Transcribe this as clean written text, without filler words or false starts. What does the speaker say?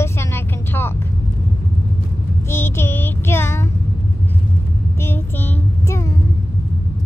And I can talk.